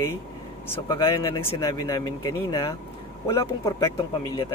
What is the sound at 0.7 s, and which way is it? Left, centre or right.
Speech, centre.